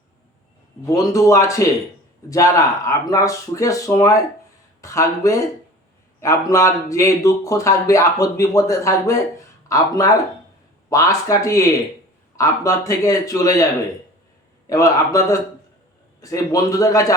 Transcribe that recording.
বন্ধু আছে যারা আপনার সুখের সময় থাকবে, আপনার যে দুঃখ থাকবে, আপদ বিপদে থাকবে, আপনার পাশ কাটিয়ে আপনার থেকে চলে যাবে। এবার আপনাদের সেই বন্ধুদের কাছে।